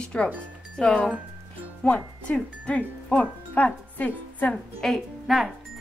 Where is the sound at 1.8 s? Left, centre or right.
Left.